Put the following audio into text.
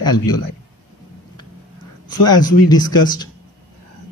Alveoli. So as we discussed,